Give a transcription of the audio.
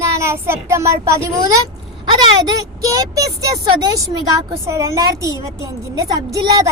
ഇന്നാണ് സെപ്റ്റംബർ 13, അതായത് KPST Swadesh mega quiz 2025 sub ജില്ലാ.